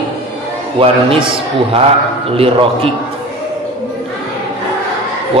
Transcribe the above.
wa nisfuha lirraqiq.